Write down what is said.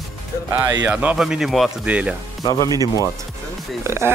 Aí, a nova mini moto dele, ó. Nova mini moto. Você não fez isso.